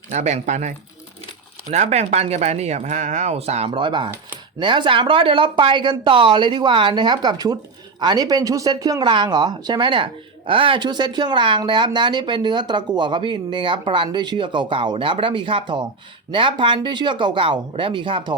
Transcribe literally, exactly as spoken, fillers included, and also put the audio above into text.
นะแบ่งปันให้ นะแบ่งปันกันไปนี่ครับห้าห้าสามร้อยบาทแนวสามร้อยเดี๋ยวเราไปกันต่อเลยดีกว่านะครับกับชุด อันนี้เป็นชุดเซ็ตเครื่องรางเหรอใช่ไหมเนี่ยอ่าชุดเซ็ตเครื่องรางนะครับนะนี่เป็นเนื้อตะกั่วครับพี่นะครับพันด้วยเชือกเก่าๆนะครับและมีคราบทองนะครับพันด้วยเชือกเก่าๆและมีคราบทอง